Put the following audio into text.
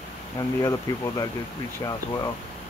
And the other people that did reach out as well.